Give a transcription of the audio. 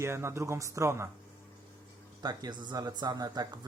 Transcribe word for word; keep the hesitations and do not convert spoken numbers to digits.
Na drugą stronę. Tak jest zalecane, tak.